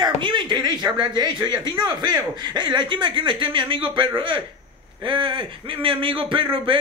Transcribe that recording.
A mí me interesa hablar de eso y a ti no, feo. Lástima que no esté mi amigo perro. Mi amigo perro.